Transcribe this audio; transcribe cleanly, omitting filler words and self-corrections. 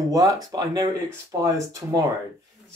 Works, but I know it expires tomorrow.